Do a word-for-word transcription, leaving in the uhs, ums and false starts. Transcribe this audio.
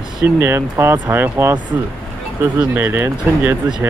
新年发财花市，这是每年春节之前。